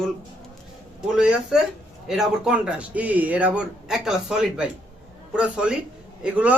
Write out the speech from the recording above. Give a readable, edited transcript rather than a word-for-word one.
পোলোই আছে, এর আবার কন্ট্রাস্ট, এর আবার এক কালার সলিড ভাই, পুরো সলিড। এগুলো।